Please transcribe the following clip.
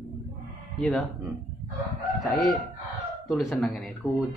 Iya toh? Saiki tulisan nang ngene.